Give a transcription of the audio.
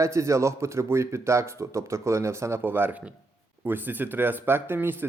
Третє, діалог потребує підтексту, тобто коли не все на поверхні. Усі ці три аспекти містять.